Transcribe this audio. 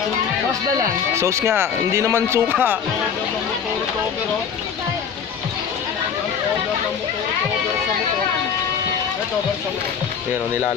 Sauce na lang. Sauce nga, hindi naman suka. Ayan o, nilala.